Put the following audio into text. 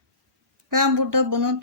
Ben burada bunun